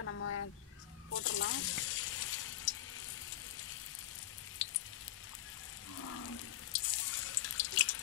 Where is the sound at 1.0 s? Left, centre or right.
Left.